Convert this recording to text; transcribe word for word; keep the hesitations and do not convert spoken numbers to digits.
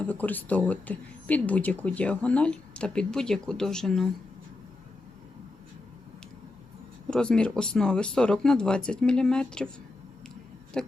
Використовувати під будь-яку діагональ та під будь-яку довжину. Розмір основи сорок на двадцять міліметрів.